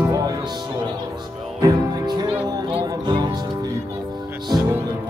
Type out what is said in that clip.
Draw your swords. And they killed all the mountain people. So they